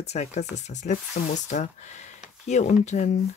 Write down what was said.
Gezeigt, das ist das letzte Muster. Hier unten.